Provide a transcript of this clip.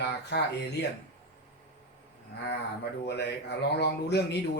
ฆ่าเอเลี่ยน มาดูอะไรลองดูเรื่องนี้ดู